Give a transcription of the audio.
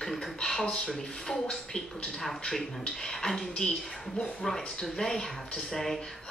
Can compulsorily force people to have treatment, and indeed, what rights do they have to say,